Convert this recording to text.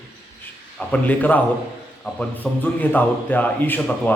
आपण लेकरं आहोत, आपण समजून घेत आहोत त्या ईशतत्वाला.